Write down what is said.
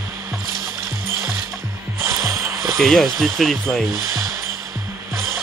Okay, yeah, it's literally flying.